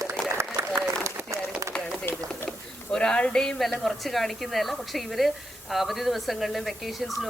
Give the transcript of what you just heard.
രണ്ട് യൂണിറ്റുകാരും കൂടിയാണ് ചെയ്തിട്ടുള്ളത്. ഒരാളുടെയും വില കുറച്ച് കാണിക്കുന്നതല്ല, പക്ഷേ ഇവർ അവധി ദിവസങ്ങളിലും വെക്കേഷൻസിലും.